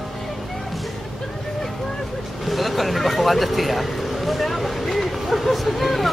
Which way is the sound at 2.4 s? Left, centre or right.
Centre.